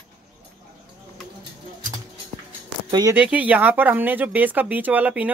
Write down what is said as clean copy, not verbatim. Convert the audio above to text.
तो ये देखिए यहाँ पर हमने जो बेस का बीच वाला पिन है।